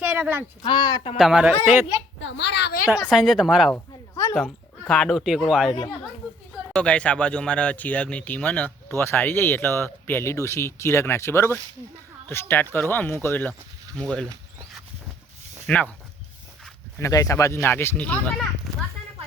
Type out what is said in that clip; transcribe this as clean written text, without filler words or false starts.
હા. તમારા તે સંજય, તમારા આવો તમ ખાડો ટેકરો આવે એટલે. તો ગાઈસ, આ બાજુ અમારા ચિરાગની ટીમ હે ને, ટોસ હારી જઈએ એટલે પહેલી ડોશી ચિરાગ નાખશે, બરોબર? તો સ્ટાર્ટ કરો. હો, હું કહું એટલે નાખો. અને ગાઈસ, આ બાજુ નાગેશની ટીમ.